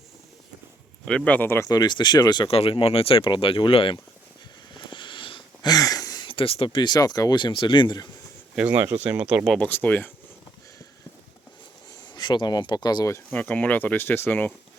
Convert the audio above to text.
Ребята, трактористи, ще ж ось кажуть, можна і цей продати, гуляємо. Т-150, 8 циліндрів. Я знаю, що цей мотор бабок стоїть. Що там вам показувати? Ну, акумулятор, естественно.